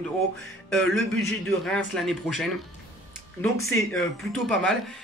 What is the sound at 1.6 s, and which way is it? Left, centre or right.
Speech, centre.